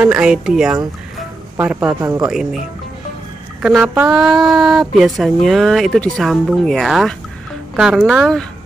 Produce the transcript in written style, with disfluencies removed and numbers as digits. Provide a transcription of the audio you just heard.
ID yang Purple Bangkok ini. Kenapa biasanya itu disambung ya? Karena